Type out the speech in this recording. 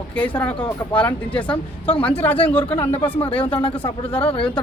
కేసీఆర్ ఒక పాలన దించేస్తాం. సో ఒక మంచి రాజ్యాంగం కోరుకుని 100% మాకు రేవంత్ అన్నకు సపోర్ట్ ద్వారా రేవంత్.